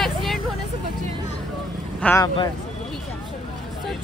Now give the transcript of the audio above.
Accident होने से बचे हैं। हाँ बस। ठीक है।